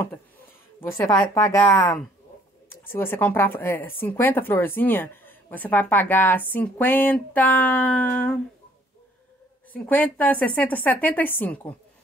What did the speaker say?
Você vai pagar, se você comprar 50 florzinhas, você vai pagar 50, 50, 60, 75.